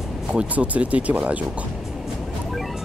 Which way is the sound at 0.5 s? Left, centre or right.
Right.